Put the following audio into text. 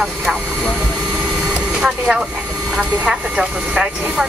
Count. On behalf of Delta SkyTeam, our